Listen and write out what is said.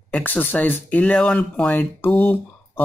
Exercise 11.2.